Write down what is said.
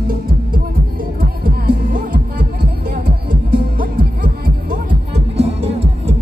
คนคอยท่าอยู่ผู้ลังกามันใจแก้วเด้อพี่คนคอยท่าอยู่ผู้ลังกามันใจแก้วเด้อพี่